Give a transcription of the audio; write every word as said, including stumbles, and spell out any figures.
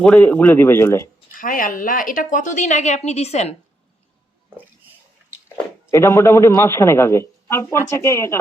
করে গুলে দিবে জলে। হায় আল্লাহ, এটা কতদিন আগে আপনি দিছেন? এটা মোটামুটি মাসখানেক আগে। তারপর থেকে এটা।